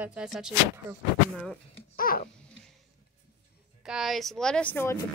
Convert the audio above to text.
That's actually the perfect amount. Oh. Guys, let us know what the